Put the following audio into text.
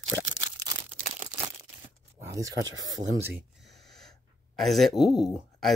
Wow, these cards are flimsy. Isaiah, ooh.